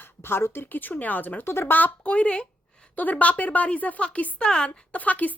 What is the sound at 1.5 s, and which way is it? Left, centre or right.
Speech, left.